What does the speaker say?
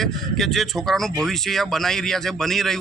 કે જે છોકરાનું ભવિષ્ય અહીંયા બનાવી રહ્યા છે, બની રહ્યું.